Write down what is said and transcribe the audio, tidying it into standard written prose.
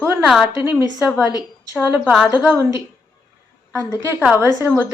నా ఆర్ట్ని మిస్ అవ్వాలి, చాలా బాధగా ఉంది. అందుకే కావలసిన ముద్ర.